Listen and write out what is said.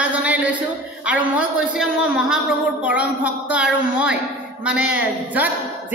জনাই লৈছোঁ। আৰু মই কৈছোঁ, মই মহাপ্ৰভুৰ পৰম ভক্ত আৰু মই মানে য'ত।